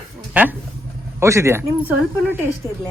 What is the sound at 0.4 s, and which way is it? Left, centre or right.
Speech, centre.